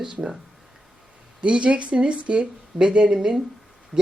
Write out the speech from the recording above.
Mü? Diyeceksiniz ki bedenimin